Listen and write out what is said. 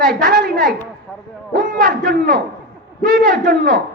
নাই, দালালি নাই, উম্মার জন্য, দ্বীনের জন্য।